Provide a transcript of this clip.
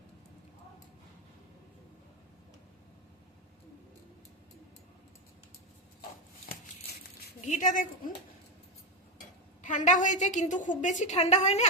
ঘিটা দেখুন ঠান্ডা হয়েছে, কিন্তু খুব বেশি ঠান্ডা হয়নি।